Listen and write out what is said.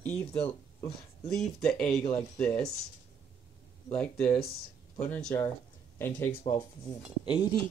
Leave the egg like this, put in a jar, and it takes about 80.